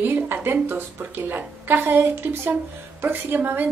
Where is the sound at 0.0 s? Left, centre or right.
Right.